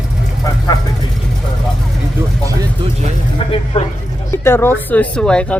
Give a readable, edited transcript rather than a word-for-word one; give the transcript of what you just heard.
Fantastic people turned up. แต่รถสวยๆค่ะ